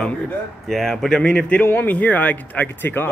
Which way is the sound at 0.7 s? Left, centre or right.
Centre.